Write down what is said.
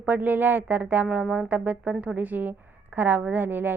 पडलेले आहे, तर त्यामुळं मग तब्येत पण थोडीशी खराब झालेली आहे.